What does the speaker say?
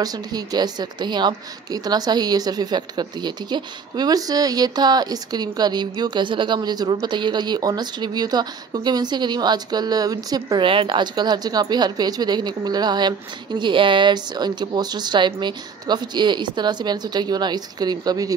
ही कह सकते हैं आप कि इतना सा ही ये सिर्फ इफ़ेक्ट करती है, ठीक है। तो व्यूअर्स, ये था इस क्रीम का रिव्यू, कैसा लगा मुझे ज़रूर बताइएगा। ये ऑनेस्ट रिव्यू था क्योंकि विंसे क्रीम आजकल, विंसे ब्रांड आजकल हर जगह पे हर पेज पे देखने को मिल रहा है, इनके एड्स, इनके पोस्टर्स टाइप में, तो काफ़ी इस तरह से मैंने सोचा क्यों ना इस क्रीम का भी।